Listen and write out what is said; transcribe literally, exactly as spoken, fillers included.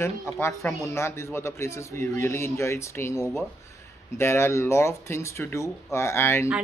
Apart from Munnar, these were the places we really enjoyed staying over. There are a lot of things to do uh, and.